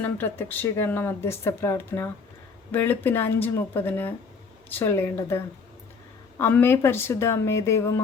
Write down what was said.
പ്രത്യക്ഷീകരണ മധ്യസ്ഥ പ്രാർത്ഥന വെളുപ്പിന് 5:30 ചൊല്ലേണ്ടത്. അമ്മേ പരിശുദ്ധ അമ്മേ.